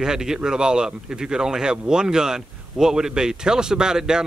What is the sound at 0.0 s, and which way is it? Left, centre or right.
A man's voice, centre.